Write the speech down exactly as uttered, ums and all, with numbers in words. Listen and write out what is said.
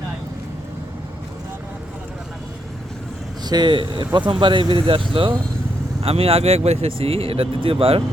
সে প্রথমবার এই ব্রিজে আসলো, আমি আগে একবার এসেছি, এটা দ্বিতীয়বার।